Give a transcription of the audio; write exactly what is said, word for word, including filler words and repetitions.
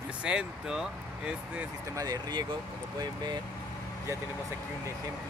Presento este sistema de riego, como pueden ver, ya tenemos aquí un ejemplo.